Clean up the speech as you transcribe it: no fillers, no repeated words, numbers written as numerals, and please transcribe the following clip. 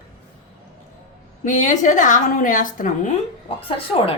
మేము వేసేది ఆవ నూనె వేస్తున్నాము, ఒకసారి చూడండి.